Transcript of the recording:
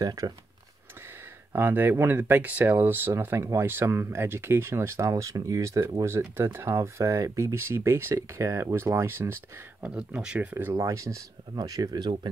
And one of the big sellers, and I think why some educational establishment used it, was it did have BBC Basic was licensed. I'm not sure if it was licensed, I'm not sure if it was open.